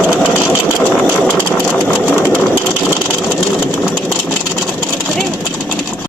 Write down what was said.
Durayım mı?